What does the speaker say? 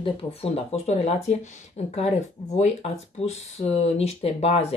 De profundă. A fost o relație în care voi ați pus niște baze.